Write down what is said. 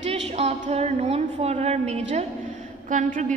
British author known for her major contribution.